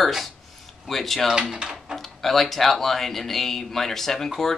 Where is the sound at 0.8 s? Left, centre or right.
Centre.